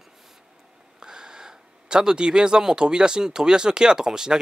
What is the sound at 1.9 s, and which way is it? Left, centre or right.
Speech, centre.